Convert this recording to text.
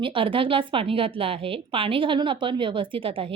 मी अर्धा ग्लास पाणी घातलं आहे. पाणी घालून आपण व्यवस्थित आता हे.